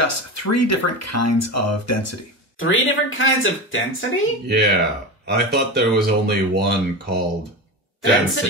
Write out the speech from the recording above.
Three different kinds of density. Three different kinds of density? Yeah, I thought there was only one called density.